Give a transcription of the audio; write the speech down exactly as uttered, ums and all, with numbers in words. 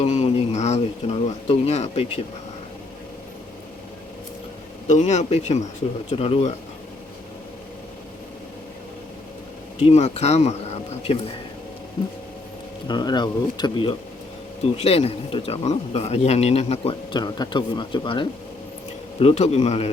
သုံးလုံးချင်းငါးဆိုကျွန်တော်တို့ကသုညအပိတ်ဖြစ်မှာသုညအပိတ်ဖြစ်မှာဆိုတော့ကျွန်တော်တို့ကဒီမှာခါမှာကဘာဖြစ်မလဲနော်ကျွန်တော်တို့အဲ့ဒါကိုထပ်ပြီးတော့သူလှည့်နိုင်တဲ့အတွက်ကြောင့်ပေါ့နော်ဒါအရန်နေနဲ့နှစ်ကွက်ကျွန်တော်ထပ်ထုတ်ပေးမှာဖြစ်ပါတယ်ဘယ်လိုထုတ်ပေးမှာလဲ။